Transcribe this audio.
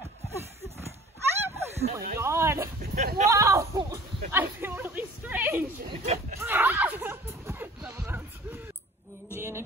Oh my god. Wow! I feel really strange.